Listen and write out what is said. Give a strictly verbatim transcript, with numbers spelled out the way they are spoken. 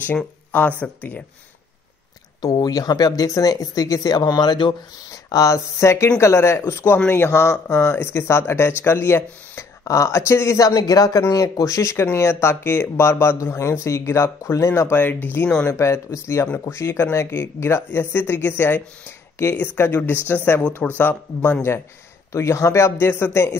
आ सकती है। तो यहाँ पे आप देख सकते हैं इस तरीके से अब हमारा जो आ, सेकंड कलर है उसको हमने यहाँ आ, इसके साथ अटैच कर लिया है। आ, अच्छे तरीके से आपने गिरा करनी है, कोशिश करनी है ताकि बार बार धुलाइयों से ये गिरा खुलने ना पाए, ढीली ना होने पाए। तो इसलिए आपने कोशिश करना है कि गिरा ऐसे तरीके से आए कि इसका जो डिस्टेंस है वो थोड़ा सा बन जाए। तो यहाँ पे आप देख सकते हैं।